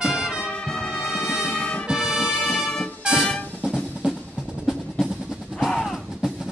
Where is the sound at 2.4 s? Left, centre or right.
Centre.